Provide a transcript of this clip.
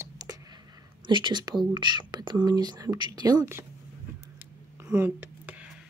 Но сейчас получше, поэтому мы не знаем, что делать. Вот.